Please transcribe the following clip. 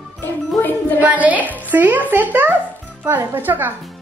Es buen ¿Vale? ¿Sí? ¿Aceptas? Vale, pues choca.